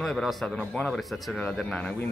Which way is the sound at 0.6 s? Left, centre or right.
Centre.